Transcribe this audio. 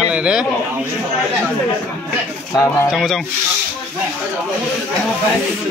ꯂꯩꯔꯦ꯫ ꯆꯪꯉꯣ, ꯆꯪꯉꯣ꯫